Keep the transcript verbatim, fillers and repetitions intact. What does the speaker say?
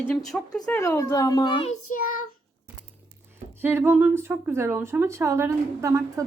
Çok güzel oldu ama. Jelibonlarımız çok güzel olmuş ama Çağlar'ın damak tadı